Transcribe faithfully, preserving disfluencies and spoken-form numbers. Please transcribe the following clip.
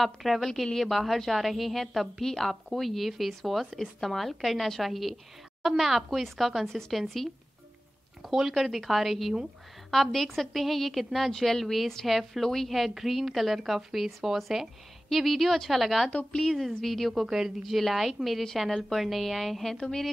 आप ट्रैवल के लिए बाहर जा रहे हैं तब भी आपको ये फेस वॉश इस्तेमाल करना चाहिए। अब मैं आपको इसका कंसिस्टेंसी खोल कर दिखा रही हूँ। आप देख सकते हैं ये कितना जेल वेस्ट है, फ्लोई है, ग्रीन कलर का फेस वॉश है। ये वीडियो अच्छा लगा तो प्लीज़ इस वीडियो को कर दीजिए लाइक। मेरे चैनल पर नए आए हैं तो मेरे